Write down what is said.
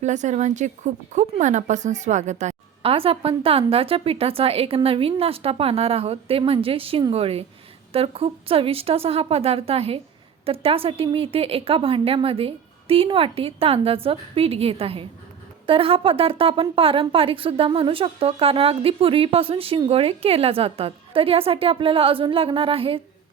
आपल्या सर्वांचे खूप खूप मनापासून स्वागत आहे. आज आपण तांदळाच्या पिठाचा एक नवीन नाश्ता पाहणार आहोत, ते म्हणजे शिंगोळे. तर खूप चविष्ट असा हा पदार्थ आहे. तर त्यासाठी मी इथे एका भांड्यामध्ये 3 वाटी तांदळाचं पीठ घेत आहे. तर हा पदार्थ आपण पारंपरिकसुद्धा म्हणू शकतो, कारण अगदी पूर्वीपासून शिंगोळे केल्या जातात. तर यासाठी आपल्याला अजून लागणार आहे.